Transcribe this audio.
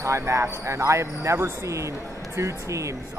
Time match, and I have never seen two teams.